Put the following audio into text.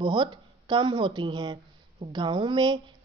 बहुत कम होती हैं। गाँव में।